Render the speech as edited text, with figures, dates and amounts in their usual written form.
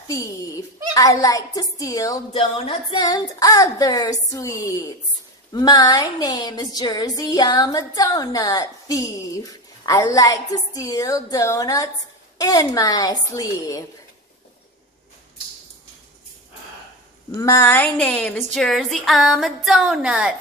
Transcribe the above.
Thief. I like to steal donuts and other sweets. My name is Jersey, I'm a donut thief. I like to steal donuts in my sleep. My name is Jersey, I'm a donut